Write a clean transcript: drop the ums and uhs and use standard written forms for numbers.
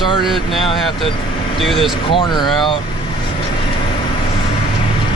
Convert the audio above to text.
Started, now I have to do this corner out.